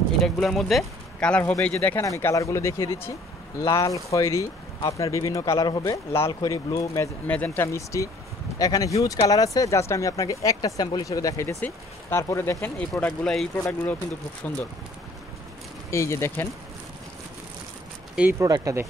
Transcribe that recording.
এটাগুলোর মধ্যে কালার হবে, এই যে দেখেন আমি কালারগুলো দেখিয়ে দিচ্ছি, লাল, খয়েরি, আপনার বিভিন্ন কালার হবে, লাল, খয়েরি, ব্লু, ম্যাজেন্টা, মিষ্টি। এখানে হিউজ কালার আছে, জাস্ট আমি আপনাকে একটা স্যাম্পল হিসেবে দেখাইতেছি। তারপরে দেখেন এই প্রোডাক্টগুলো কিন্তু খুব সুন্দর। এই যে দেখেন এই প্রোডাক্টটা দেখেন।